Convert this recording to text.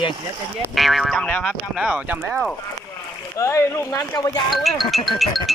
จำแล้วครับจำแล้วจำแล้ว เฮ้ยลูกน้ำเจ้าพระยาเว้ย